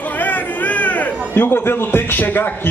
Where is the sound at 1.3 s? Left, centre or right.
Left.